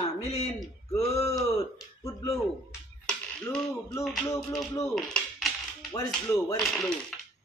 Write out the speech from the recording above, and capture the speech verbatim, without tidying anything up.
Milin, good. Put blue. Blue, blue, blue, blue, blue. What is blue? What is blue?